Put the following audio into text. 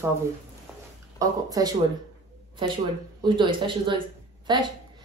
Ó, ver. Ó, fecha o olho. Fecha o olho. Os dois, fecha os dois. Fecha.